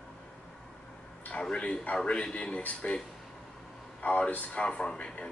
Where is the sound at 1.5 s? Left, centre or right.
Left.